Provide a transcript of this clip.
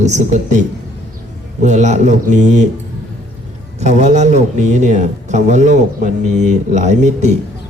สุคติ เมื่อละโลกนี้ คำว่าละโลกนี้เนี่ยคำว่าโลกมันมีหลายมิติ